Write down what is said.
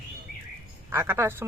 আর কাটার সময়।